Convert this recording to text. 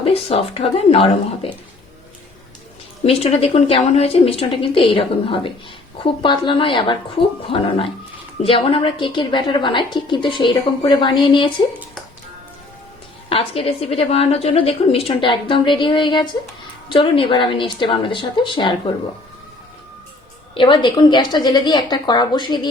Soft হবে, নরম হবে। মিশ্রণটা দেখুন কেমন হয়েছে। মিশ্রণটা কিন্তু এইরকমই হবে, খুব পাতলা নয় আবার খুব ঘন নয়। যেমন আমরা কেকের ব্যাটার বানাই ঠিক কিন্তু সেই রকম করে বানিয়ে নিয়েছি। আজকের রেসিপিটা বানানোর জন্য দেখুন মিশ্রণটা একদম রেডি হয়ে গেছে। চলুন এবার আমি নেক্সট স্টেপ আপনাদের সাথে শেয়ার করব। এবার দেখুন গ্যাসটা জেলে দিয়ে একটা কড়া বসিয়ে দিয়ে।